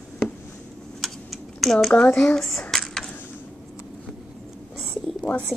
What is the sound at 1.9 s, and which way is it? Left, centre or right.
Speech, left.